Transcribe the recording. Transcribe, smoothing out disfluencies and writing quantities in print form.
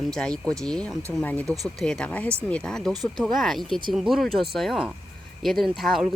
감자 잎꽂이 엄청 많이 녹소토에다가 했습니다. 녹소토가 이게 지금 물을 줬어요. 얘들은 다 얼굴.